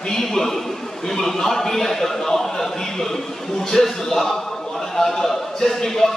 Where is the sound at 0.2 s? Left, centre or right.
Centre.